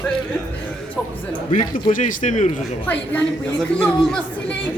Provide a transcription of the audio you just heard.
Evet. Çok güzel oldu. Bıyıklı koca istemiyoruz o zaman. Hayır, yani bıyıklı olmasıyla ilgili.